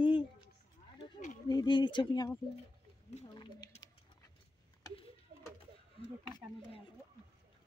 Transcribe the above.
Đi đi chung nhau đi.